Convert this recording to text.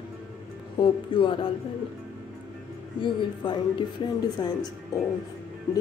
Hope you are all well. You will find different designs of